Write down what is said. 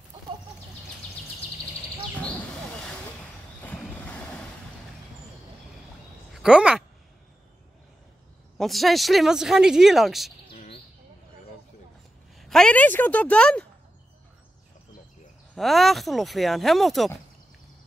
Kom maar. Want ze zijn slim, want ze gaan niet hier langs. Ga je deze kant op dan? Achter Lovely aan, helemaal top.